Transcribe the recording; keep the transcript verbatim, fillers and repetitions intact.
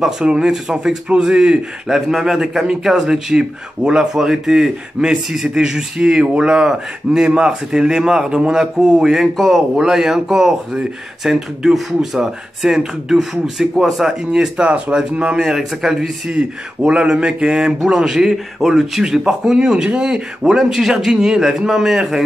Barcelonais se sont fait exploser. La vie de ma mère, des kamikazes, les types. Oh là, faut arrêter. Messi, c'était Jussier. Oh là, Neymar, c'était Lemar de Monaco. Et encore, oh là, et encore. C'est un truc de fou, ça. C'est un truc de fou. C'est quoi ça, Iniesta, sur la vie de ma mère, avec sa calvitie. Oh là, le mec est un boulanger. Oh, le type, je l'ai pas reconnu, on dirait. Oh là, un petit jardinier, la vie de ma mère.